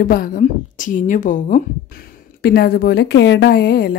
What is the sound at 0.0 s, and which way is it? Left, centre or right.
A woman's voice, left.